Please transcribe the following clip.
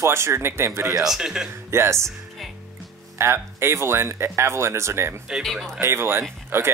Watch your nickname video. Yes. Okay. Avelyn is her name. Avelyn. Avelyn. Okay.